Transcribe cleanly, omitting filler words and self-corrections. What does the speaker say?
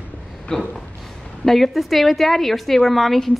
Go. Now you have to stay with Daddy or stay where Mommy can